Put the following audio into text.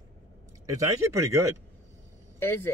It's actually pretty good. Is it?